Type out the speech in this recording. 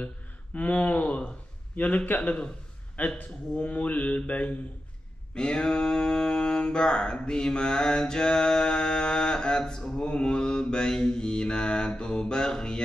Mul. Ya lekat dah tu. Athumul bay. Min ba'di ma ja'atuhumul bayyinatu baghyan.